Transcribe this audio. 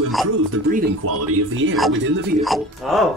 Improve the breathing quality of the air within the vehicle. Oh.